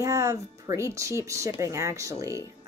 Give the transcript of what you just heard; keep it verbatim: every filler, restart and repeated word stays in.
They have pretty cheap shipping, actually.